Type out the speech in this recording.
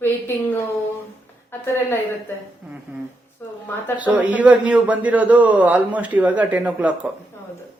Waiting, ಆತರ ಎಲ್ಲ ಇರುತ್ತೆ. ಹ್ಮ್ ಹ್ಮ್ ಸೊ ಮಾತಾಡ್ತಾ ಸೊ ಇವಾಗ ನೀವು ಬಂದಿರೋದು ಆಲ್ಮೋಸ್ಟ್ ಇವಾಗ 10 ಓ ಕ್ಲಾಕ್. ಹೌದು.